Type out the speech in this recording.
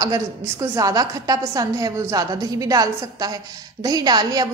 अगर जिसको ज़्यादा खट्टा पसंद है वो ज़्यादा दही भी डाल सकता है। दही डाल ली, अब।